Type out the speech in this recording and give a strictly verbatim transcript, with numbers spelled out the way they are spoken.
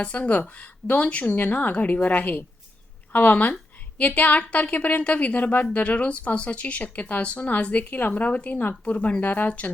संघ दोन शून्यनं आघाडीवर आहे. हवामान. येत्या आठ तारखेपर्यंत विदर्भात दररोज पावसाची शक्यता असून आज देखील अमरावती, नागपूर, भंडारा, चंद्रपूर.